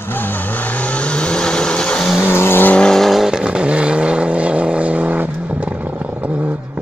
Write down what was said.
(no speech)